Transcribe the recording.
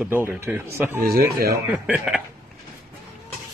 The builder too. So. Is it? Yeah. Yeah.